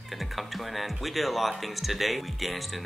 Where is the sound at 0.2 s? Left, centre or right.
Centre.